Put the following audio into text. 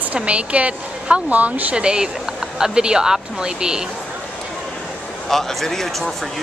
To make it, how long should a video optimally be? A video tour for